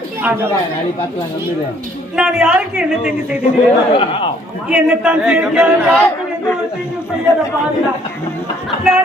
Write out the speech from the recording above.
ஆண்டவா, நான் யாருக்கு என்ன தீங்கு செய்தேன்? என்னத்தான் செய்திருக்கிறேன்? யாருக்கும் எந்த ஒரு தீங்கும் செய்யாத பாவிடா. நான்.